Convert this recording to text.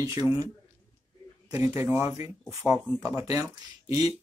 21, 39, o foco não está batendo, e